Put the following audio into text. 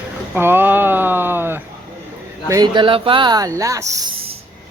Oh, may dala pa. Last.